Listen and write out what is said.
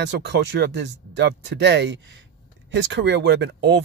Cancel culture of today, his career would have been over.